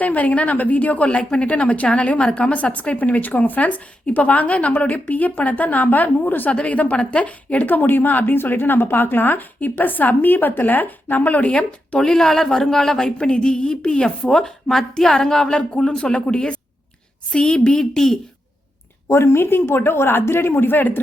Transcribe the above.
Time வரீங்கன்னா நம்ம வீடியோக்கு ஒரு லைக் பண்ணிட்டு நம்ம சேனலையும் மறக்காம சப்ஸ்கிரைப் பண்ணி வச்சுக்கோங்க ஃப்ரெண்ட்ஸ். இப்போ வாங்க, நம்மளுடைய பிஎஃப் பணத்தை நாம் 100% பணத்தை எடுக்க முடியுமா அப்படின்னு சொல்லிட்டு நம்ம பார்க்கலாம். இப்போ சமீபத்தில் நம்மளுடைய தொழிலாளர் வருங்கால வைப்பு நிதி EPFO மத்திய அறங்காவலர் குழுன்னு சொல்லக்கூடிய CBT ஒரு மீட்டிங் போட்டு ஒரு அதிரடி முடிவை எடுத்து.